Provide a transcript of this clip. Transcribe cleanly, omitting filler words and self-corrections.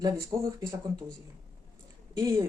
Для військових після контузії. І